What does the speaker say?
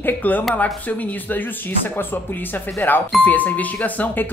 Reclama lá com o seu ministro da Justiça, com a sua Polícia Federal, que fez essa investigação, reclama.